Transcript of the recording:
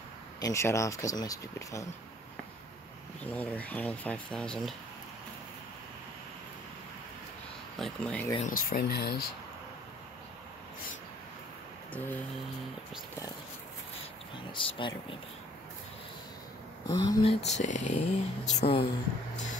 And shut off because of my stupid phone. There's an older IL5000. Like my grandma's friend has. Where's that? It's behind this spider web. Let's see. It's from